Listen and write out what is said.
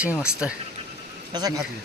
मस्त. कसा खातो?